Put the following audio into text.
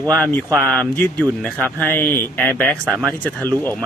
ว่ามีความยืดหยุ่นนะครับ ให้แอร์แบ็กสามารถที่จะทะลุออกมา